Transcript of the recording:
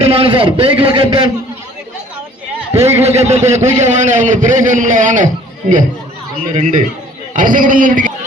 வாங்க sir. பேய்க்குள்ள captain, பேய்க்குள்ள captain கொஞ்சம் குயிக்கா வாங்க. உங்களுக்கு பிரைஸ் வேணும்ல, வாங்க. இங்க 1 2 அரச குடும்பம்.